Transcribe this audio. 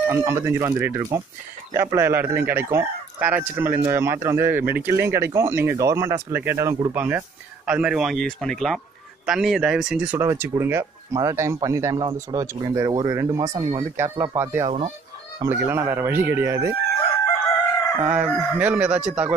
55 ரூபா அந்த ரேட் இருக்கும். வேப்பிலை எல்லா இடத்துலையும் கிடைக்கும். பேராசிட்டமல் இந்த மாத்திரை வந்து மெடிக்கல்லையும் கிடைக்கும். நீங்கள் கவர்மெண்ட் ஹாஸ்பிட்டலில் கேட்டாலும் கொடுப்பாங்க. அது மாதிரி வாங்கி யூஸ் பண்ணிக்கலாம். தண்ணியை தயவு செஞ்சு சுட வச்சு கொடுங்க. மழை டைம் பனி டைம்லாம் வந்து சுட வச்சு கொடுங்க. இந்த ஒரு 2 மாதம் நீங்கள் வந்து கேர்ஃபுல்லாக பார்த்தே ஆகணும். நம்மளுக்கு இல்லைன்னா வேறு வழி கிடையாது. மேலும் ஏதாச்சும் தகவல்.